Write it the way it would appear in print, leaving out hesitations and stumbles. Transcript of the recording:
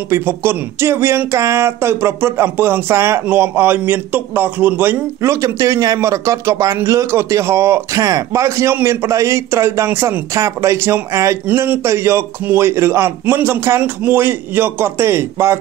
ពិភពគុណ ជៀសវាងការទៅប្រព្រឹត្តអំពើហិង្សានាំឲ្យមានទុក្ខដល់ខ្លួនវិញ។ លោកជំទាវញ៉ែមមរកតក៏បានលើកឧទាហរណ៍ថា បើខ្ញុំមានប្តីត្រូវដឹងសិនថាប្តីខ្ញុំអាចនឹងទៅយកក្មួយឬអត់ មិនសំខាន់ក្មួយយកគាត់ទេ បើ